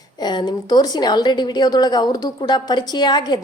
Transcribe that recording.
ನಿಮ್ಗೆ ತೋರಿಸಿನಿ ಆಲ್ರೆಡಿ ವಿಡಿಯೋದೊಳಗೆ, ಅವ್ರದ್ದು ಕೂಡ ಪರಿಚಯ ಆಗ್ಯದ.